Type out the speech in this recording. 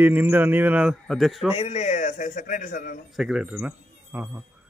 ನಿಮ್ದೇನಾ, ನೀವೇನಾ ಅಧ್ಯಕ್ಷರು? ಡೈರಿಲಿ secretary sir ನಾನು. ಸೆಕ್ರೆಟ್ರಿನಾ? ಹಾಂ ಹಾಂ.